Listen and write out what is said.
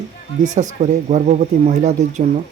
বিশেষ করে গর্ভবতী মহিলাদের জন্য।